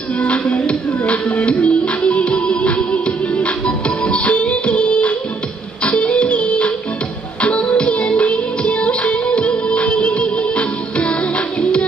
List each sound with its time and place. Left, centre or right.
0.2 s music: left